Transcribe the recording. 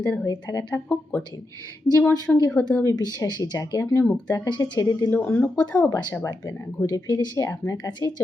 হয়ে থাকাটা খুব কঠিন। জীবনসঙ্গী হতে হবে বিশ্বাসী, যাকে আপনি মুক্ত আকাশে ছেড়ে দিলেও অন্য কোথাও বাসা বাঁধবে না, ঘুরে ফিরে সে আপনার কাছেই।